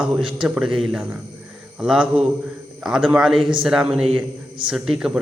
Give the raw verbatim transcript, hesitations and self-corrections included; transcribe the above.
ഇഷ്ടപ്പെടുകയില്ല എന്നാണ്. അള്ളാഹു ആദം അലൈഹിസ്സലാമിനെ സൃഷ്ടിക്കപ്പെടു.